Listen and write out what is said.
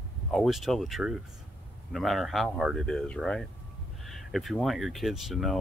Always tell the truth, no matter how hard it is, right? If you want your kids to know